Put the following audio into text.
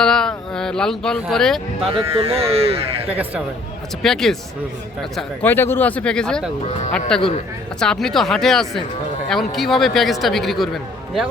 লালন পালন করে তাদের জন্য এই প্যাকেজটা হয়। আচ্ছা, প্যাকেজ। আচ্ছা, কয়টা গরু আছে প্যাকেজে? আটটা গরু। আটটা গরু। আচ্ছা, আপনি তো হাটে আছেন, এখন কিভাবে প্যাকেজটা বিক্রি করবেন?